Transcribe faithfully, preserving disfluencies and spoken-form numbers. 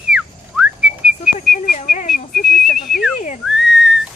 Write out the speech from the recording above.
صوتك حلو يا وائل، مبسوط بالسفافير.